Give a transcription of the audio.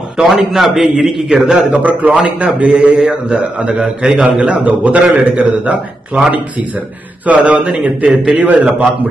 டானிக்னா அப்படியே இறுக்கிக்கிறது, அதுக்கப்புறம் கிளானிக்னா அப்படியே அந்த அந்த கை கால்களை அந்த உதறல் எடுக்கிறது தான் கிளானிக் சீசர். சோ அதை வந்து நீங்க தெளிவா இதுல பார்க்க முடியும்.